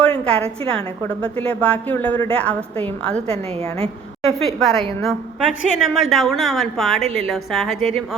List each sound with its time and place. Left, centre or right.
0.0 s a sound: centre
0.3 s a woman's voice: right
0.7 s a woman's voice: centre
3.2 s a woman's voice: right
4.4 s a woman's voice: centre